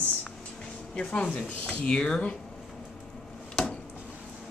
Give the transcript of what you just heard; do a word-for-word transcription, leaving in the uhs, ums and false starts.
Your phone's in here.